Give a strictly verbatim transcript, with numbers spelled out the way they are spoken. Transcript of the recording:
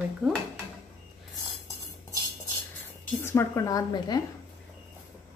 ಬೇಕು. ಮಿಕ್ಸ್ ಮಾಡ್ಕೊಂಡು ಆದಮೇಲೆ.